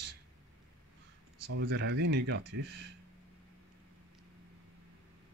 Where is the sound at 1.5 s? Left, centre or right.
Right.